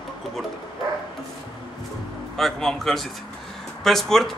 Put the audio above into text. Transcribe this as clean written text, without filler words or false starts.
Cu burtă. Hai că m-am încălzit. Pe scurt,